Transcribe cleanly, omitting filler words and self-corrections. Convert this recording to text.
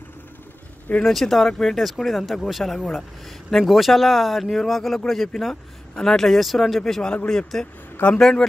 వీడి నుంచి ఇంతవరకు పెయింట్ వేసుకుని ఇదంతా గోశాల కూడా. నేను గోశాల నిర్వాహకులకు కూడా చెప్పిన, అన్న ఇట్లా చేస్తున్నారు అని చెప్పేసి వాళ్ళకు కూడా చెప్తే కంప్లైంట్.